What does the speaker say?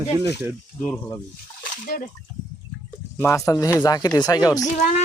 মাছ না দেখে যাকে সাইকা উঠছে।